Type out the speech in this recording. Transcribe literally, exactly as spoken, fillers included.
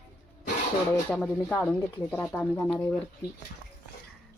थोडं याच्यामध्ये मी काढून घेतले. तर आता आम्ही जाणार आहे वरती.